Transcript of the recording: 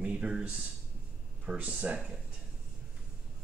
Meters per second.